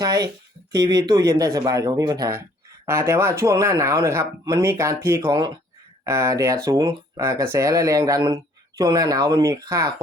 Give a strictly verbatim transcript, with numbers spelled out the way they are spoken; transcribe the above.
ช้ทีวีตู้เย็นได้สบายก็ไม่มีปัญหาอ่าแต่ว่าช่วงหน้าหนาวนะครับ มันมีการ peak ของอ่าแดดสูงอ่ากระแสและแรงดันมันช่วงหน้าหนาวมันมีค่า